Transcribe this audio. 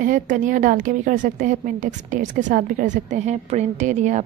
हैं, कलियाँ डाल के भी कर सकते हैं, पिंटेक्स प्लेट्स के साथ भी कर सकते हैं, प्रिंटेड या।